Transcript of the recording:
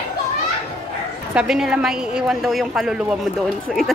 Sabi nila maiiwan daw yung kaluluwa mo doon. So ito.